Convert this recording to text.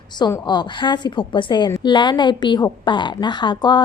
ส่งออก 56%และในปี 68 นะคะ ก็